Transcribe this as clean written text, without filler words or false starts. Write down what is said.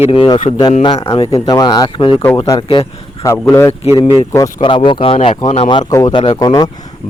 কৃমির ওষুধ দেন না। আমি কিন্তু আমার আশমেজি কবুতরকে সবগুলো কৃমির কোর্স করাবো, কারণ এখন আমার কবুতরের কোনো